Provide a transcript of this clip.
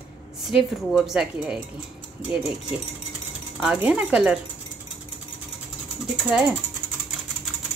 सिर्फ रूह अफ़ज़ा की रहेगी। ये देखिए आ गया ना कलर, दिख रहा है।